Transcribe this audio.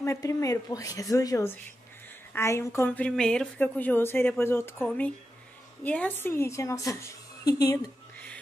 Comer primeiro, porque é do Joseph. Aí um come primeiro, fica com o Joseph, aí depois o outro come. E é assim, gente, a nossa vida.